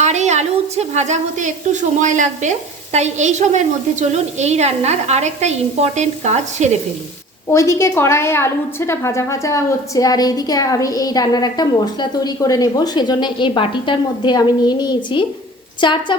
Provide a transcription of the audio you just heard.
আর এই আলু উচ্ছে ভাজা হতে একটু সময় লাগবে, তাই এই সময়ের মধ্যে চলুন এই রান্নার আর একটা ইম্পর্টেন্ট কাজ সেরে ফেলি। ওইদিকে কড়াইয়ে আলু উচ্ছেটা ভাজা ভাজা হচ্ছে, আর এইদিকে আমি এই রান্নার একটা মশলা তৈরি করে নেব। সেজন্য এই বাটিটার মধ্যে আমি নিয়ে নিয়েছি 4 চা